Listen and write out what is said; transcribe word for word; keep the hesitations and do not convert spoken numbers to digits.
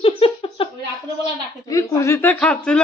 ওই রাত্রেবেলা ডাকে। কি খুশিতে খাচ্ছিল।